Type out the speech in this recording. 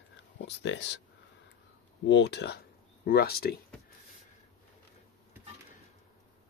What's this? Water. Rusty.